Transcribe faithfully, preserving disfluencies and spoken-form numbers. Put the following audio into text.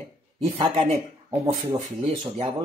Ή θα έκανε ομοφυλοφιλίες ο διάβολος.